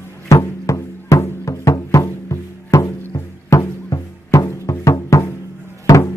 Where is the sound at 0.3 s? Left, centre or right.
Left.